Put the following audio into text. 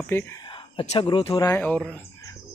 पे अच्छा ग्रोथ हो रहा है और।